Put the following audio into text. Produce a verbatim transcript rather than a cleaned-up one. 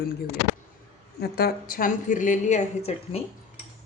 घेऊया. आता छान फिरलेली आहे चटणी.